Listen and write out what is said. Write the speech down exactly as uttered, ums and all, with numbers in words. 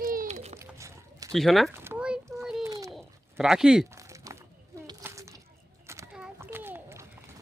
কি শোনা? রাখি।